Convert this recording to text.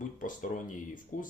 Посторонній вкус.